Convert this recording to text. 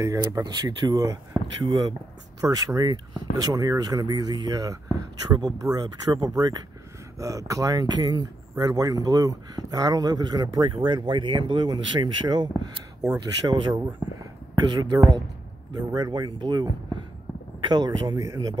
You guys are about to see two first for me. This one here is going to be the triple brick Kleinking, red, white, and blue. Now I don't know if it's going to break red, white, and blue in the same shell, or if the shells are, because they're red, white, and blue colors in the